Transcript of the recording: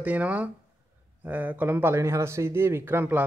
තියෙනවා කොළඹ පළවෙනි හරස් වීදියේ වික්‍රම්.